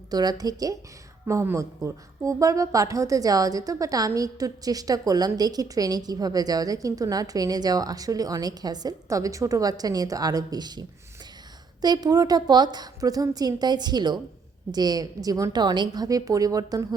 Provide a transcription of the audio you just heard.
উত্তরা থেকে মোহাম্মদপুর। উবার বা পাঠাওতে যাওয়া যেত, বাট আমি একটু চেষ্টা করলাম দেখি ট্রেনে কিভাবে যাওয়া যায়, কিন্তু না, ট্রেনে যাওয়া আসলে অনেক হ্যাসেল, তবে ছোটো বাচ্চা নিয়ে তো আরও বেশি। তো এই পুরোটা পথ প্রথম চিন্তায় ছিল যে জীবনটা অনেকভাবে পরিবর্তন।